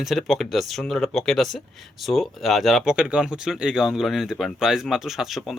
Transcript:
সাইডে পকেট আছে, সুন্দর একটা পকেট আছে। সো যারা পকেট গাউন খুঁজছিলেন এই গাউনগুলো নিয়ে নিতে পারেন। প্রাইস মাত্র 750।